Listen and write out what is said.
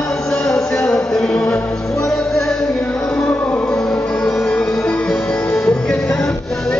Se hace más fuerte mi amor, porque tanta.